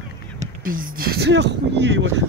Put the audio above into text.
Пиздец, я хуею вообще.